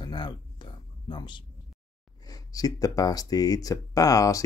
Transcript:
Näyttää. Nams. Sitten päästiin itse pääasiaan.